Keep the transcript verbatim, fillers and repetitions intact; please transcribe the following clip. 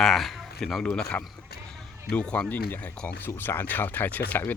อ่าพี่น้องดูนะครับ ดูความยิ่งใหญ่ของสุสานชาวไทยเชื้อสายเวียด